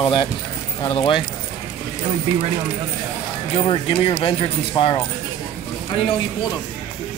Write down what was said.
All that out of the way. Let me be ready on the other side. Gilbert, give me your Vendreads and Spiral. How do you know he pulled them?